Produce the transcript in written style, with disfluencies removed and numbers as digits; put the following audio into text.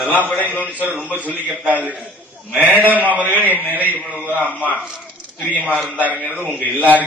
அதெல்லாம் விட இன்னொன்னு சொல்ல ரொம்ப சொல்லிக்கப்படாது. மேடம் அவர்கள் என் மேல இவ்வளவு தூரம் அம்மா பிரியமா இருந்தாருங்கிறது உங்க எல்லாருக்கும்.